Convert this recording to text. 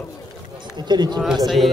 C'était quelle équipe déjà?